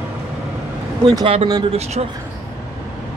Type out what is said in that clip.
We ain't climbing under this truck.